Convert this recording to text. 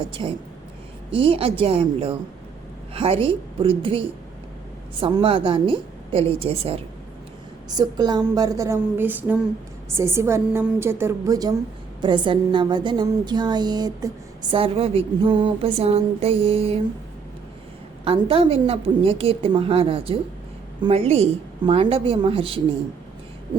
అధ్యాయం. ఈ అధ్యాయంలో హరి పృథ్వీ సంవాదాన్ని తెలియజేశారు. శుక్లాంబరధరం విష్ణుం శశివర్ణం చతుర్భుజం ప్రసన్నవదనం ధ్యాయేత్ సర్వవిఘ్నోపశాంతయే. అంతా విన్న పుణ్యకీర్తి మహారాజు మళ్ళీ మాండవ్య మహర్షిని,